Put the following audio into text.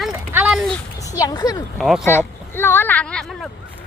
อารันเฉียงขึ้น อ๋อขอบ ล้อหลังอ่ะมันแบบ